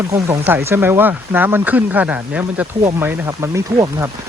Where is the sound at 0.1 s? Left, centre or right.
Centre.